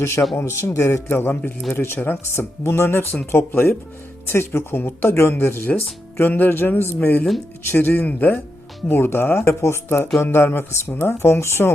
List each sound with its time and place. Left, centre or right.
0.0 s speech: left